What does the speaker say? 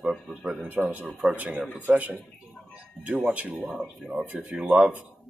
But in terms of approaching their profession, do what you love. You know, if you love